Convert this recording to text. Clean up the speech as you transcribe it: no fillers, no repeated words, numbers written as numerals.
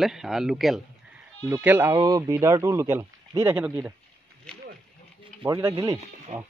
Local, local আৰু ব্ৰিডাৰটো local. দি দে, সিহঁতক দি দে। বৰকেইটাক দিলি? অঁ।